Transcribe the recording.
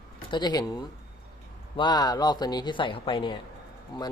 ก็จะเห็น ว่ารอกตัวนี้ที่ใส่เข้าไปเนี่ย มัน